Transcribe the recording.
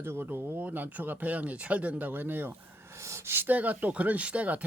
가지고도 난초가 배양이 잘 된다고 하네요. 시대가 또 그런 시대가.